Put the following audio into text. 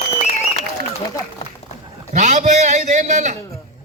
రాబోయే 5 ఏళ్ల.